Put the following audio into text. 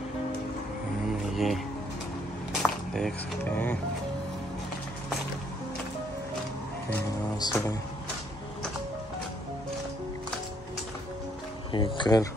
हम ये देख सकते हैं यहाँ से ये घर।